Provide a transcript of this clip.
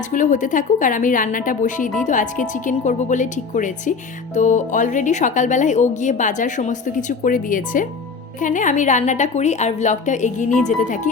কাজগুলো হতে থাকুক আর আমি রান্নাটা বসিয়ে দিই। তো আজকে চিকেন করব বলে ঠিক করেছি। তো অলরেডি সকালবেলায় ও গিয়ে বাজার সমস্ত কিছু করে দিয়েছে। এখানে আমি রান্নাটা করি আর ব্লগটা এগিয়ে নিয়ে যেতে থাকি।